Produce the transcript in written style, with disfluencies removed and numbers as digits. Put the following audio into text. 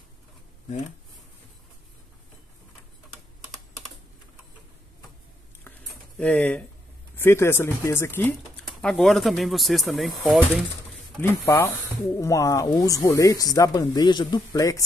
Né? Feito essa limpeza aqui, agora também vocês também podem limpar os roletes da bandeja duplex.